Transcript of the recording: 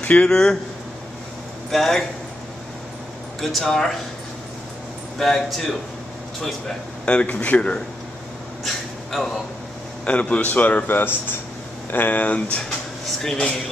Computer. Bag. Guitar. Bag 2. Twinks bag. And a computer. I don't know. And a blue sweater vest. And Screaming Eagle.